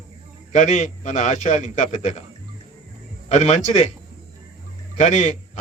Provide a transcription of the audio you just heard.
కానీ మన ఆశయాలు ఇంకా పెద్దగా, అది మంచిదే. కానీ.